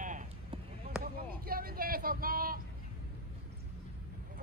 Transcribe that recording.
そこ見極めて、そこ。